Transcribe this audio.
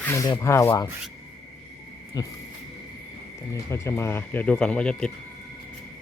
ไม่ได้เอาผ้าวาง ตอนนี้ก็จะมาเดี๋ยวดูก่อนว่าจะติด